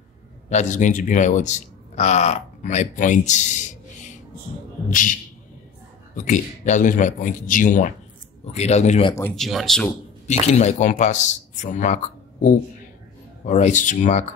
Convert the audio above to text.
That is going to be my what? My point G. Okay, that's going to be my point G1. Okay, that's going to be my point G1. So picking my compass from mark O, all right, to mark